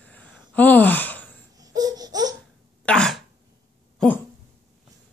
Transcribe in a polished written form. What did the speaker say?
Oh. Ah. Oh.